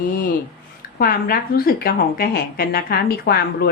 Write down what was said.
ความรักรู้สึกกระหองกระแหงกันนะคะ มีความร